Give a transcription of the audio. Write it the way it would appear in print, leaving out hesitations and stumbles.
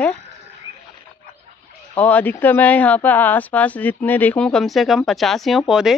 और अधिकतर मैं यहाँ पर आसपास जितने देखूँ कम से कम 85 पौधे।